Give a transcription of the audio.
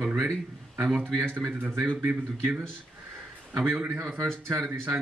Already and what we estimated that they would be able to give us. And we already have a first charity signed.